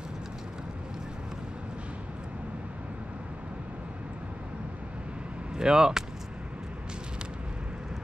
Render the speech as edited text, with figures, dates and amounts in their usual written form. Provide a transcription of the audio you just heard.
Joo.